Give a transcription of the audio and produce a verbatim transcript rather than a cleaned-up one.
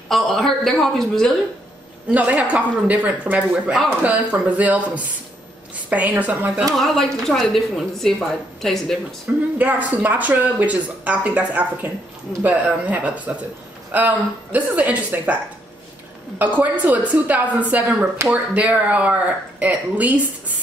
Oh, uh, her, their coffee's Brazilian? No, they have coffee from different, from everywhere. From Oh. Africa, from Brazil, from Spain or something like that. Oh, I like to try the different ones to see if I taste the difference. Mm-hmm. They have Sumatra, which is, I think that's African. Mm-hmm. But um, they have other stuff too. Um, this is an interesting fact. According to a two thousand seven report, there are at least